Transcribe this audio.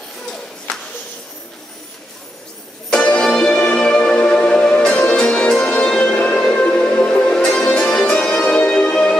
(no speech)